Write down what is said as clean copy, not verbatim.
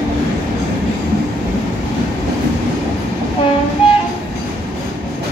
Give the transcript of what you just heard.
(no speech)